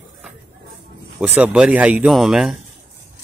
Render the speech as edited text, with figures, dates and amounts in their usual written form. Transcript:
What's up, buddy? How you doing, man?